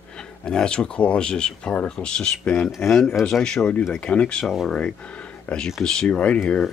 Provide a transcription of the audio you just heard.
And that's what causes particles to spin. And as I showed you, they can accelerate. As you can see right here,